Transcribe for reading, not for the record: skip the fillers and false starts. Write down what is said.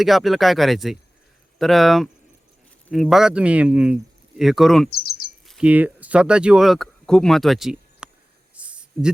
की आपल्याला काय करायचं आहे. तर बघा तुम्ही हे करून की स्वतःची ओळख खूप महत्त्वाची.